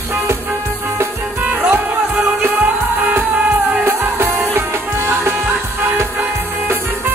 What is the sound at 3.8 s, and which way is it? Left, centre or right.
Music, right.